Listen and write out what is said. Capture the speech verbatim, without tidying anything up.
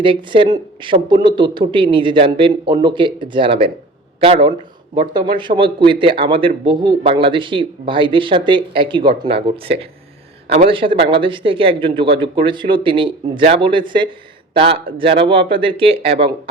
দেখছেন, সম্পূর্ণ তথ্যটি নিজে জানবেন, অন্যকে জানাবেন, কারণ বর্তমান সময় কুয়েতে আমাদের বহু বাংলাদেশি ভাইদের সাথে একই ঘটনা ঘটছে। আমাদের সাথে বাংলাদেশ থেকে একজন যোগাযোগ করেছিল, তিনি যা বলেছে তা জানাবো আপনাদেরকে এবং।